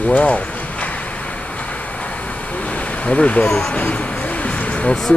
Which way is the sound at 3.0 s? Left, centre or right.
Left.